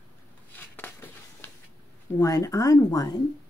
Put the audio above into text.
One on one.